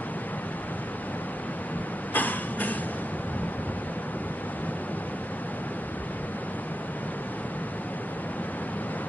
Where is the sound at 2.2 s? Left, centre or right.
Left.